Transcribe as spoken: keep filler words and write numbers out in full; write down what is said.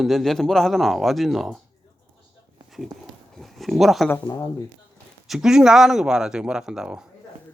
내, 내한테 뭐라 하더나 와진노. 뭐라 한다고 나간대. 직구직 나가는 거 봐라. 지금 뭐라 한다고.